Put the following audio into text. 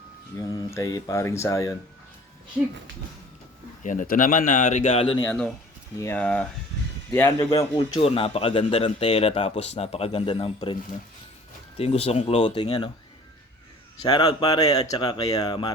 Yung kay paring Sayon. Yan, ito naman na regalo ni ano ni The Underground Culture. Napakaganda ng tela tapos napakaganda ng print, no. Ito yung gusto kong clothing, ano. Shout out pare at saka kay.